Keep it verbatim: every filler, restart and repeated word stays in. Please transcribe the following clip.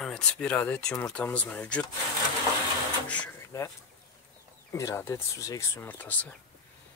Evet, bir adet yumurtamız mevcut. Şöyle bir adet Sussex yumurtası.